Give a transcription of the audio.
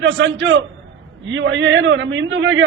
ಸಂಚು ಈ ಏನು ನಮ್ಮ ಹಿಂದೂಗಳಿಗೆ.